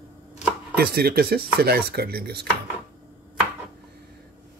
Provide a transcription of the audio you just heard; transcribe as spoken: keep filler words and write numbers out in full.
इस तरीके से स्लाइस कर लेंगे इसके।